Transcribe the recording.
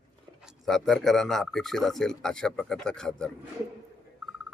सातारकरांना अपेक्षित असेल अशा प्रकारचा खासदार होणार.